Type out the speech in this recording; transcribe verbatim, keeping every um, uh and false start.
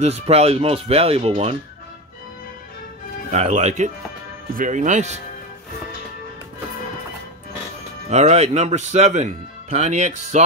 This is probably the most valuable one. I like it. Very nice. All right, number seven, Pontiac Saw.